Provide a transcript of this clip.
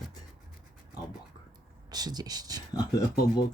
Obok. 30. Ale obok.